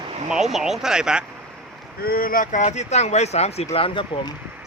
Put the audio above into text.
เหมาเหมาเท่าไหร่ปะ คือราคาที่ตั้งไว้ 30 ล้านครับผม